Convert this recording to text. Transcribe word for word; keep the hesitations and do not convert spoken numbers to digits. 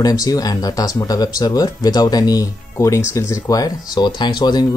M C U and the Tasmota web server without any coding skills required. So thanks for watching.